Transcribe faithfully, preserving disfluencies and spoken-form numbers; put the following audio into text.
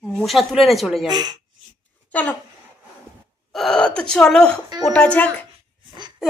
মশা তুলে নিয়ে চলে যাবে। চলো, তো চলো ওটা যাক।